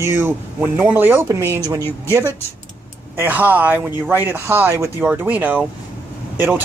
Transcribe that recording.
When normally open means when you give it a high, when you write it high with the Arduino, it'll